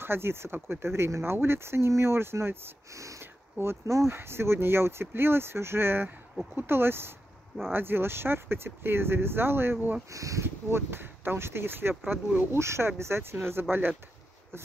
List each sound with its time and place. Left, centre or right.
0.0 s speech: right
3.0 s sniff: right
3.5 s speech: right
10.1 s speech: right
10.4 s speech: right